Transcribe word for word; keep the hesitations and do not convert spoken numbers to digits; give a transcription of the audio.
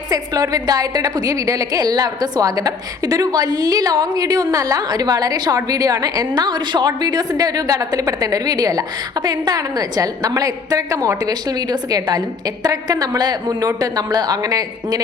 Explore വിത്ത് ഗായത്രിയുടെ പുതിയ വീഡിയോയിലേക്ക് എല്ലാവർക്കും സ്വാഗതം. ഇതൊരു വലിയ ലോങ് വീഡിയോ ഒന്നല്ല, ഒരു വളരെ ഷോർട്ട് വീഡിയോ ആണ്. എന്നാൽ ഒരു ഷോർട്ട് വീഡിയോസിന്റെ ഒരു ഗണത്തിൽ പെടുത്തേണ്ട ഒരു വീഡിയോ അല്ല. അപ്പോൾ എന്താണെന്ന് വെച്ചാൽ, നമ്മൾ എത്രയൊക്കെ മോട്ടിവേഷണൽ വീഡിയോസ് കേട്ടാലും, എത്രയൊക്കെ നമ്മൾ മുന്നോട്ട് നമ്മൾ അങ്ങനെ ഇങ്ങനെ.